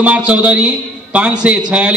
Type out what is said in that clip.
Kumar Chaudhary 546।